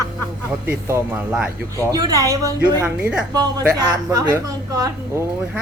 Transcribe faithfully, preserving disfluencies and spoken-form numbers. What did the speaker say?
เขาติดต่อมาหลายอยู่ก็ อยู่ไหนเบิ่ง อยู่ทางนี้เนี่ย บอกมา ไปอ่านเบิ่งเด้อ เอาให้เบิ่งก่อน โอ้ย.